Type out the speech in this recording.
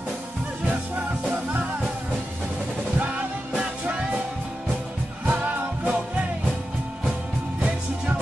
Just crossed my mind. Driving that train, high on cocaine. Casey.